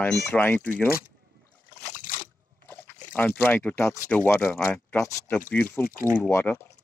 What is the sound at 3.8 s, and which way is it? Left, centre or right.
Speech, left.